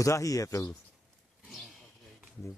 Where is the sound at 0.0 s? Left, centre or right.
Left.